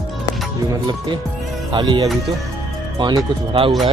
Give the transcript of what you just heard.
जो मतलब कि खाली है अभी तो, पानी कुछ भरा हुआ है।